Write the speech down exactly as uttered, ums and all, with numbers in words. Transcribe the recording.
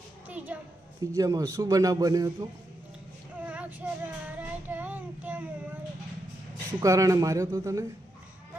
ત્રીજા. ત્રીજામાં. શું બનાવ બન્યો હતો? અક્ષર રાઈટ આવે ને તેમાં મારે. શું કારણે માર્યો હતો તને?